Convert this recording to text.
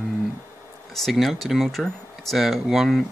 signal to the motor. It's a 1